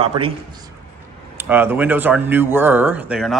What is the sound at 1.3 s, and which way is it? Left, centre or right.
Speech, centre.